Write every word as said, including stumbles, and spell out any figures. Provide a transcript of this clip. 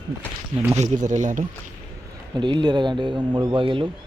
ಮಲಗಿದ್ದಾರೆ ಎಲ್ಲರೂ. ನೋಡಿ, ಇಲ್ಲಿರೋ ಗಾಡಿ ಮುಳುಬಾಗಿಲು.